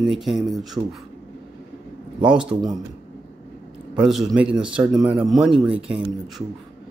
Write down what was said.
They came in the truth. Lost a woman. Brothers was making a certain amount of money when they came in the truth.